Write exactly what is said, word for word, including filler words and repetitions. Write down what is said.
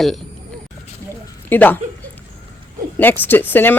ഇതാ next cinema.